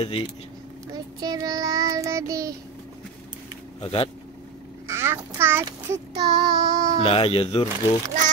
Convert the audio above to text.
Alladhi. Agat. La yadurru.